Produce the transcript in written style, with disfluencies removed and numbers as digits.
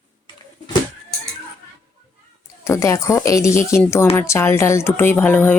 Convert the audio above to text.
তো দেখো এইদিকে কিন্তু আমার চাল ডাল দুটোই ভালোভাবে।